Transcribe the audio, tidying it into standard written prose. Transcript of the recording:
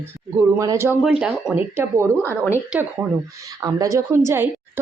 গরুমারা জঙ্গলটা অনেকটা বড় আর অনেকটা ঘন। আমরা যখন যাই।